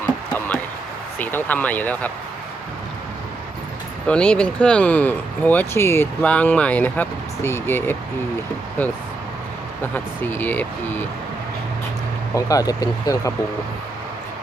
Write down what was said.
ทำใหม่ สีต้องทำใหม่อยู่แล้วครับ ตัวนี้เป็นเครื่องหัวฉีดวางใหม่นะครับ CAFE เครื่อง รหัส CAFE ของก็อาจจะเป็นเครื่องคาบู